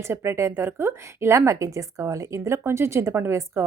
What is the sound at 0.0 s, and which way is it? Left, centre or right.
A woman's voice, right.